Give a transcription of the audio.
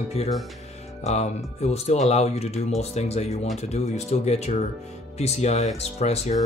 Computer. It will still allow you to do most things that you want to do. You still get your PCI Express here.